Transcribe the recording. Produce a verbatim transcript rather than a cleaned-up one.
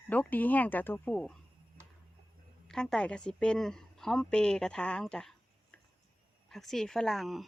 ดกดีแห้งจากถั่วผู้ ทางใต้ก็สิเป็นหอมเปรย์กระถางจ้ะ ผักชีฝรั่ง